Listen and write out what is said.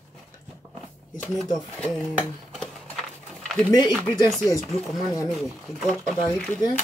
It's made of the main ingredients here is glucomannan anyway. We got other ingredients.